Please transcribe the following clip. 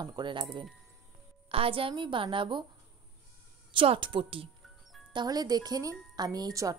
On করে রাখবেন। আজ আমি বানাবো চটপটি। তাহলে দেখে নিন আমি এই।